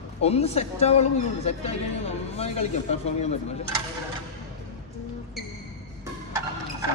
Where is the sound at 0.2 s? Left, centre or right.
Centre.